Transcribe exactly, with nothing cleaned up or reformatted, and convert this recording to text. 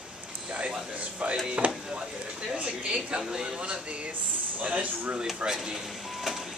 Guy Water. fighting. There is a gay couple in one of these. That is really frightening.